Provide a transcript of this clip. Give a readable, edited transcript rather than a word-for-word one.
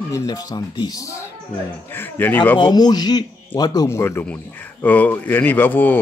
1910. Yani vavo muji wa Domoni. Wa Domoni. Yani vavo.